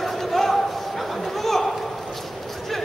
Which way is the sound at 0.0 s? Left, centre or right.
Centre.